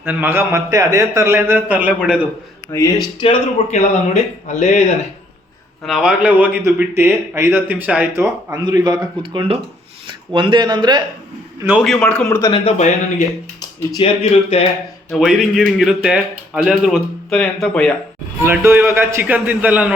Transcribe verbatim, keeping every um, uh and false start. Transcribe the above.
ನನ್ನ ಮಗ ಮತ್ತೆ ಅದೇ ತರಲೆ ಅಂದರೆ ತರಲೆ ಬಿಡೋದು. ಎಷ್ಟು ಹೇಳಿದ್ರು ಬಿಟ್ಟು ಕೇಳಲ್ಲ ನೋಡಿ, ಅಲ್ಲೇ ಇದ್ದಾನೆ. ನಾನು ಆವಾಗಲೇ ಹೋಗಿದ್ದು ಬಿಟ್ಟು ಐದು ಹತ್ತು ನಿಮಿಷ ಆಯಿತು ಅಂದರು ಇವಾಗ ಕೂತ್ಕೊಂಡು ಒಂದೇನಂದರೆ ನೋಗಿ ಮಾಡ್ಕೊಂಡ್ಬಿಡ್ತಾನೆ ಅಂತ ಭಯ ನನಗೆ. ಈ ಚೇರ್ಗಿರುತ್ತೆ, ವೈರಿಂಗ್ ಗೀರಿಂಗ್ ಇರುತ್ತೆ, ಅಲ್ಲಾದ್ರೂ ಒತ್ತಾನೆ ಅಂತ ಭಯ. ಲಡ್ಡು ಇವಾಗ ಚಿಕನ್ ತಿಂತಲ್ಲ.